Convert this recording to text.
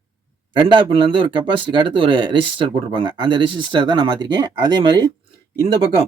ரெண்டாவது பின்லேருந்து ஒரு கெப்பாசிட்டிக்கு அடுத்து ஒரு ரெசிஸ்டர் போட்டிருப்பாங்க. அந்த ரெசிஸ்டர் தான் நான் மாற்றிருக்கேன். அதே மாதிரி இந்த பக்கம்.